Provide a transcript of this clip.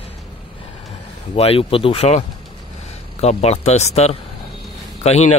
वायु प्रदूषण का बढ़ता स्तर कहीं ना।